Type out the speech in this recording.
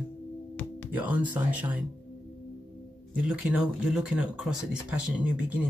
Your own sunshine. You're looking across at this passionate new beginning.